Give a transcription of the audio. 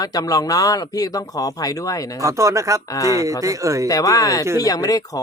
จำลองเนาะพี่ต้องขออภัยด้วยนะครับ ขอโทษนะครับ ที่เอ่ย แต่ว่า เอ่ยชื่อ พี่ยังไม่ได้ขอ